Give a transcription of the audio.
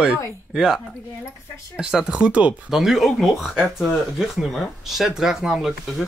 Mooi. Ja. Dan heb ik weer een lekker vers shirt. Hij staat er goed op. Dan nu ook nog het rugnummer. Seth draagt namelijk rug.